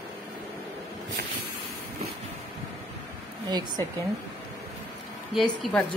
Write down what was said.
एक सेकेंड, ये इसकी बाजू।